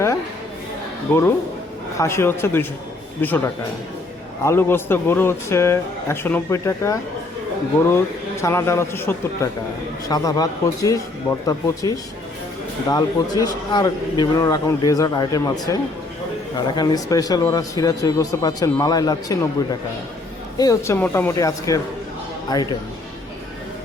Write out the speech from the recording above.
গরু খাসি হচ্ছে 200 টাকা। আলু গোস্ত গরু হচ্ছে 190 টাকা। গরু ছানা ডাল হচ্ছে 70 টাকা। সাদা ভাত 25, ভর্তা 25, ডাল 25, আর বিভিন্ন রকম ডেজার্ট আইটেম আছে। আর এখানে স্পেশাল ওরা সিরা চই গোস্ত পাচ্ছেন মালাই লাচ্ছি 90 টাকা। এই হচ্ছে মোটামুটি আজকের আইটেম।